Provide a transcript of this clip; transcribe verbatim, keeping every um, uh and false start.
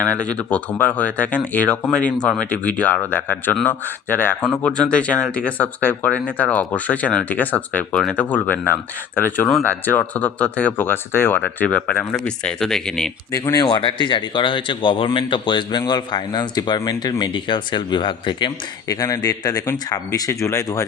চ্যানেলে যদি প্রথমবার হয়ে থাকেন, এরকমের ইনফরমেটিভ ভিডিও আরও দেখার জন্য যারা এখনও পর্যন্ত এই চ্যানেলটিকে সাবস্ক্রাইব করেননি, তারা অবশ্যই চ্যানেলটিকে সাবস্ক্রাইব করে নিতে ভুলবেন না। তাহলে চলুন, রাজ্যের অর্থ দপ্তর থেকে প্রকাশিত এই অর্ডারটির ব্যাপারে আমরা বিস্তারিত দেখে নিই। দেখুন, এই অর্ডারটি জারি করা হয়েছে Government of West Bengal Finance ডিপার্টমেন্টের মেডিকেল সেল বিভাগ থেকে। এখানে ডেটটা দেখুন, ছাব্বিশে জুলাই দু।